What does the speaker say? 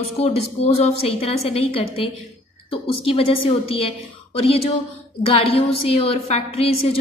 उसको dispose of सही तरह से नहीं करते तो उसकी वजह से होती है। और ये जो गाड़ियों से और फैक्ट्री से जो